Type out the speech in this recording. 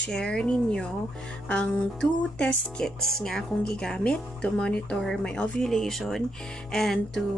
Share ninyo ang two test kits nga akong gigamit to monitor my ovulation and to